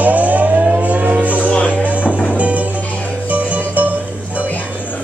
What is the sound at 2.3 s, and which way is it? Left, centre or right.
Music, right.